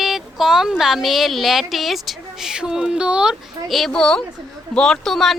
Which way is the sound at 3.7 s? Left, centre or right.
Centre.